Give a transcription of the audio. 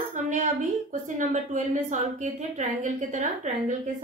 हमने अभी question number 12 में सॉल्व किए थे ट्रायंगल के तरह, ट्रायंगल के।